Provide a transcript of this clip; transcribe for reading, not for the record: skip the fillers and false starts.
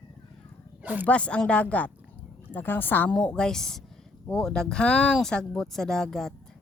Hubas ang dagat. Daghang samo, guys. Oh, daghang sagbot sa dagat.